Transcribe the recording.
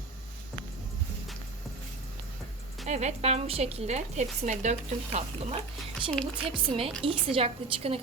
Evet, ben bu şekilde tepsime döktüm tatlımı. Şimdi bu tepsimi ilk sıcaklığı çıkana